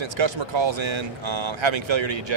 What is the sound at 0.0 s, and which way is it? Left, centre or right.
Speech, right.